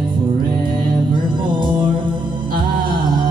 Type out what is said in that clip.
Forevermore.